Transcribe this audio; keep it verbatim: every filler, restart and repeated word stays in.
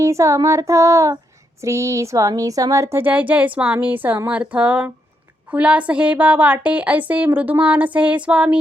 समर्थ. श्री स्वामी समर्थ जय जय स्वामी समर्थ. फुलास हेवा वाटे ऐसे मृदुमानस हे स्वामी.